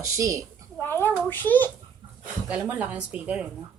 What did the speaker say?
Shi. Yaya Moshi. Kala mo laki ng speaker eh, no?